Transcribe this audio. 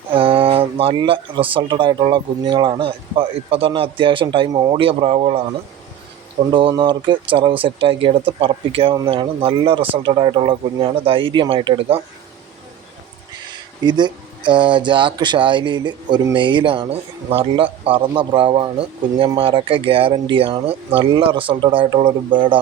നല്ല റിസൾട്ടഡ് ആയിട്ടുള്ള കുഞ്ഞുങ്ങളാണ്. ഇപ്പം തന്നെ അത്യാവശ്യം ടൈം ഓടിയ പ്രാവുകളാണ്. കൊണ്ടുപോകുന്നവർക്ക് ചിറക് സെറ്റാക്കിയെടുത്ത് പറപ്പിക്കാവുന്നതാണ്. നല്ല റിസൾട്ടഡ് ആയിട്ടുള്ള കുഞ്ഞാണ്, ധൈര്യമായിട്ട് എടുക്കാം. ഇത് ജാക്ക് ഷാലിയിൽ ഒരു മെയിലാണ്. നല്ല പറന്ന പ്രാവാണ്. കുഞ്ഞന്മാരൊക്കെ ഗ്യാരണ്ടിയാണ്. നല്ല റിസൾട്ടഡ് ആയിട്ടുള്ളൊരു ബേർഡാണ്.